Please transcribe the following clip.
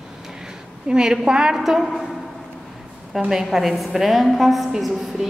Primeiro quarto, também paredes brancas, piso frio.